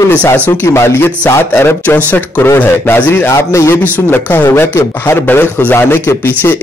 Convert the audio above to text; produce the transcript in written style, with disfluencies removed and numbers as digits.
असासों की मालियत 7 अरब 64 करोड़ है। नाज़रीन, आपने ये भी सुन रखा होगा कि हर बड़े खजाने के पीछे।